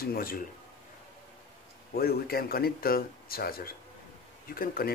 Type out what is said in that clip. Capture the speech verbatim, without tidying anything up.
Module where we can connect the charger. You can connect.